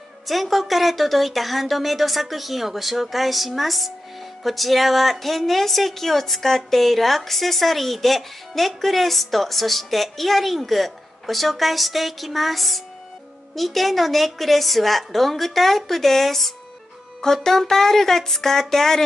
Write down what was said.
全国から届いたハンドメイド作品をご紹介します。こちらは天然石を使っているアクセサリーで、ネックレスとそしてイヤリングご紹介していきます。2点のネックレスはロングタイプです。コットンパールが使ってある。